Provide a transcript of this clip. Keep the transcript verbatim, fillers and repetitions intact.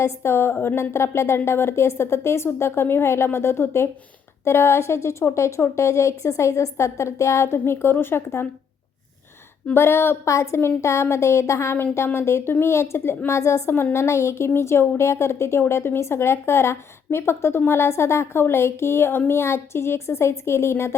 असतं, नंतर आपल्या दंडावरती असतं, तर ते सुद्धा कमी व्हायला मदत होते. तर अशा जे छोट्या छोट्या ज्या एक्सरसाइज असतात तर त्या तुम्ही करू शकता. बरं, पाच मिनटामध्ये, दहा मिनटामध्ये तुम्ही याच्यातले, माझं असं म्हणणं नाही आहे की मी जेवढ्या करते तेवढ्या तुम्ही सगळ्या करा. मी फक्त तुम्हाला असं दाखवलं आहे की मी आजची जी एक्सरसाइज केली ना तर.